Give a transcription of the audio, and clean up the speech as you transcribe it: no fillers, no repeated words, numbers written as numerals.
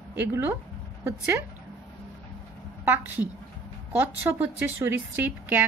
এগুলো হচ্ছে পাখি। কচ্ছপ হচ্ছে সরীসৃপ,